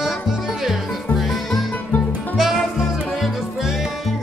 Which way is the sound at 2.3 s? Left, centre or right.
Centre.